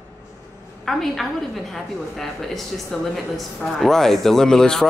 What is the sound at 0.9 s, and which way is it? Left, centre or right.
Speech, centre.